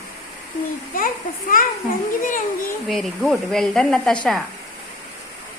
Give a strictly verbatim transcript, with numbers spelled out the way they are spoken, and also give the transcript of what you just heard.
मी तर कसा रंगीबेरंगी. Very good, well done Natasha.